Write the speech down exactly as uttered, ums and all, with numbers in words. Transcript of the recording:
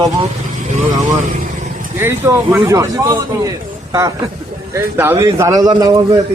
এবং আমার এই তো গুরুজন। আমি জানাজার নামাজে।